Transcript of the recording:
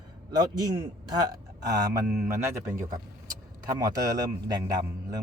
แล้วยิ่งถ้ามันน่าจะเป็นเกี่ยวกับ ถ้ามอเตอร์เริ่มแดงดำเริ่ม